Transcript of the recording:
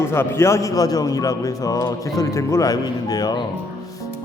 교사 비학위 과정이라고 해서 개설이 된 걸로 알고 있는데요.